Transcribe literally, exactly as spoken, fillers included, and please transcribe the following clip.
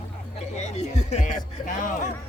แปดเก้า